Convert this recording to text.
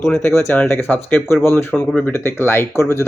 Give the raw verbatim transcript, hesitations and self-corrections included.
নতুন হয়ে থাকলে চ্যানেলটাকে সাবস্ক্রাইব করে অনুসরণ করবে, ভিডিওতে লাইক করবে। যদি।